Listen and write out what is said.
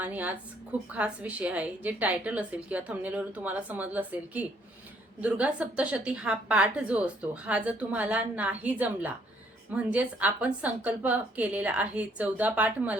आणि आज खूप खास विषय आहे, जे टायटल असेल किंवा थंबनेलवरून तुम्हाला समजलं असेल की दुर्गा सप्तशती हा पाठ जो असतो, हा जर तुम्हाला नाही जमला, म्हणजेच आपण संकल्प केलेला आहे 14 पाठ मला.